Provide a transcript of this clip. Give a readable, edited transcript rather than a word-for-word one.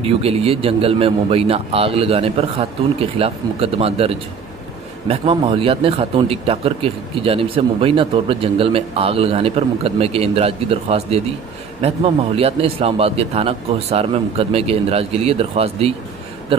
Video के लिए जंगल में मुबैना आग लगाने पर खातून के खिलाफ मुकदमा दर्ज। महकमा माहौलियात ने खातून टिकटॉकर की जानिब से मुबैना तौर पर जंगल में आग लगाने पर मुकदमे के इंदराज की दरख्वास्त दे दी। महकमा माहौलियात ने इस्लामाबाद के थाना कोहसार में मुकदमे के इंदराज के लिए दरख्वास्त दी।